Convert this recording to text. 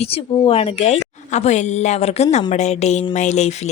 തിരിച്ചു പോവുകയാണ് ഗൈസ്. അപ്പോൾ എല്ലാവർക്കും നമ്മുടെ day in my ലൈഫിലേക്ക്.